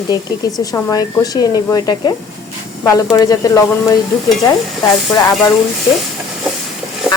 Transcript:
ডেকে কিছু সময় কষিয়ে নেব এটাকে ভালো করে, যাতে লবণ মরিচ ঢুকে যায়। তারপরে আবার উল্টে।